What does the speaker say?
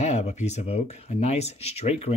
I have a piece of oak, a nice straight grain.